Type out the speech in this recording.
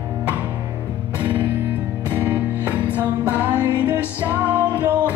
苍白的笑容。